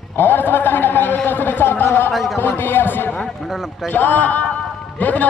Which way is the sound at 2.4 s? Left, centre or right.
Left.